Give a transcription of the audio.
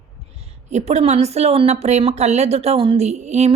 ఇప్పుడు మనసులో ఉన్న ప్రేమ కళ్ళెదుట ఉంది. ఏమీ.